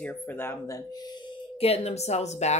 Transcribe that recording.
For them than getting themselves back.